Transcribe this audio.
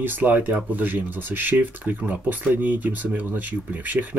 Slide, já podržím zase Shift, kliknu na poslední, tím se mi označí úplně všechny.